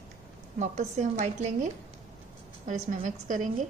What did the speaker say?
वापस से हम वाइट लेंगे और इसमें मिक्स करेंगे।